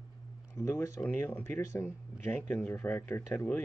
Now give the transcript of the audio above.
Lewis, O'Neill, and Peterson. Jenkins refractor. Ted Williams.